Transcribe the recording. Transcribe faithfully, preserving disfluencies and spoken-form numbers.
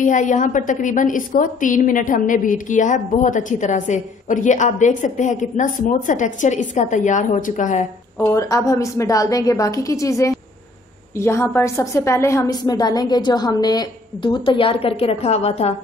है। यहाँ पर तकरीबन इसको तीन मिनट हमने बीट किया है बहुत अच्छी तरह से और ये आप देख सकते हैं कितना स्मूथ सा टेक्सचर इसका तैयार हो चुका है। और अब हम इसमें डाल देंगे बाकी की चीजें। यहाँ पर सबसे पहले हम इसमें डालेंगे जो हमने दूध तैयार करके रखा हुआ था।